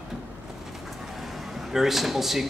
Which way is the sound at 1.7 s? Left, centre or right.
Centre.